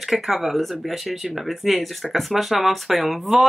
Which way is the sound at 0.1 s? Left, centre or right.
Centre.